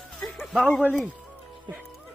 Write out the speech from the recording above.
Baahubali.